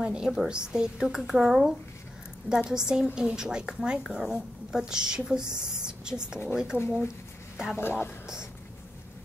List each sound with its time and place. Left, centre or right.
0.0 s a woman's voice: centre
7.7 s speech: left